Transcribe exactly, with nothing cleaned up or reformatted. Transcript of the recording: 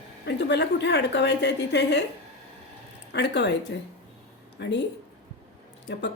आणि तुम्हाला कुठे अडकवायचं आहे तिथे हे अडकवायचं आहे आणि या.